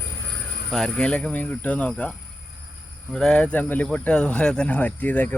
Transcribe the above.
അപ്പോൾ ആർക്കെങ്കിലൊക്കെ മീൻ കിട്ടുമോ നോക്കാം. ഇവിടെ ചെമ്പല്ലിപ്പൊട്ട് അതുപോലെ തന്നെ വറ്റിയതൊക്കെ.